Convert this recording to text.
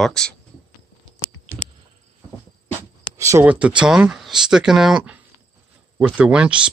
So with the tongue sticking out, with the winch